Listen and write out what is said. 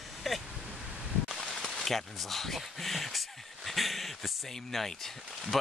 Captain's log. The same night, but.